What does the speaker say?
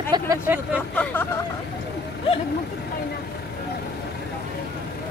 Ay, Nagmukit tayo na.